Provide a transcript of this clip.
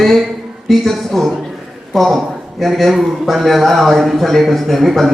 టీచర్స్కు కోపం, ఏం పని లేదా, 5 నిమిషాలు లేట్ వస్తే ఏమి, 10.